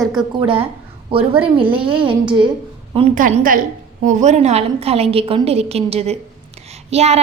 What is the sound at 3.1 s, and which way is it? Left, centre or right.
A woman's voice, right.